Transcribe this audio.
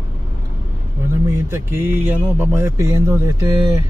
Bueno, mi gente, aquí ya nos vamos despidiendo de este.